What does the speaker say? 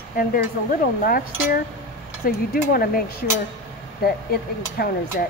And there's a little notch there, so you do want to make sure that it encounters that.